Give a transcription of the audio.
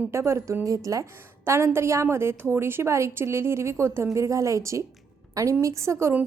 मिनटं परतून घेतला आहे. त्यानंतर यामध्ये थोडीशी बारीक चिरलेली हिरवी कोथिंबीर घालायची आणि मिक्स करून.